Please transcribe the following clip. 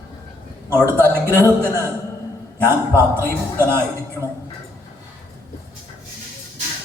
അവിടുത്തെ അനുഗ്രഹത്തിന് ഞാൻ പാത്രീഭൂതനായിരിക്കണം.